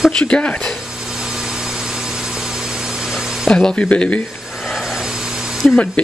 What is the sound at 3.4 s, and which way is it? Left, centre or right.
Speech, centre.